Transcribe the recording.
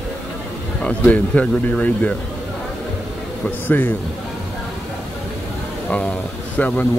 That's the Integrity right there. For sale. 7.